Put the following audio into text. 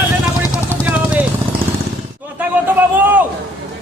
নাগরিকত্ব দেওয়া হবে। তথাগত বাবু।